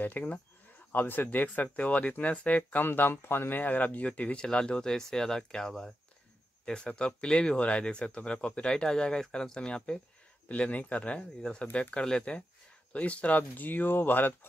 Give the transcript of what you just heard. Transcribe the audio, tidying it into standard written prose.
ठीक ना। आप इसे देख सकते हो और इतने से कम दाम फ़ोन में अगर आप जियो टीवी चला लो तो इससे ज़्यादा क्या बात, देख सकते हो। और प्ले भी हो रहा है, देख सकते हो। मेरा कॉपीराइट आ जाएगा, इस कारण से हम यहाँ पे प्ले नहीं कर रहे हैं, इधर से बैक कर लेते हैं। तो इस तरह आप जियो भारत।